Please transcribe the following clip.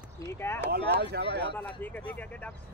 ठीक है। Ball, ball, शाबाश। बहुत आला, ठीक है, ठीक है, अग्गें।